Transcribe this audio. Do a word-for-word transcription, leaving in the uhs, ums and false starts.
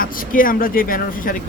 আজকে আমরা যে বেনারসি শাড়ি।